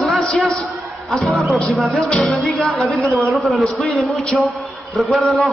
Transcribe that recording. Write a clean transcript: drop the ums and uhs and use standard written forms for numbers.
Gracias. Hasta la próxima. Dios me los bendiga. La Virgen de Guadalupe me los cuide mucho. Recuérdenlo.